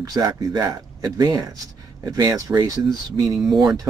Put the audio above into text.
Exactly that, advanced. Advanced races meaning more intelligent.